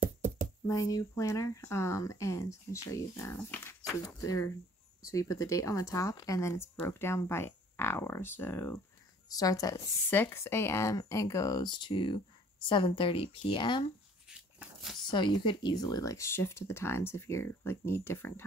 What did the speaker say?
my new planner, and let me show you them. So you put the date on the top, and then it's broke down by hour. So starts at 6 a.m. and goes to 7:30 p.m. So you could easily like shift the times if you're like need different times.